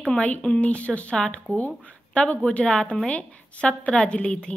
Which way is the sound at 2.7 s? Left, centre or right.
Centre.